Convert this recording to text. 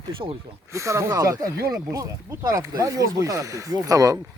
Bu tarafı aldık. Zaten yol burası. Bu tarafı Yol bu taraftayız. Yol bu. Tamam.